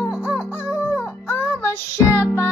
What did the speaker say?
Oh, my shepherd.